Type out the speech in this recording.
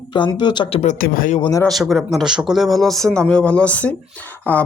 প্রাণপ্রিয় চাকরি প্রার্থী ভাই ও বোনেরা, আশা করি আপনারা সকলে ভালো আছেন, আমিও ভালো আছি।